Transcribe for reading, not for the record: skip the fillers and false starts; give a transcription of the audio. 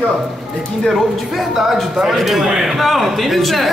Ó, é Kinder Ovo de verdade, tá? Olha aqui. Não, não tem miséria.